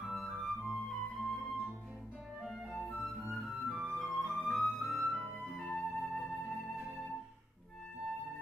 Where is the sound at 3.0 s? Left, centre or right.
Centre.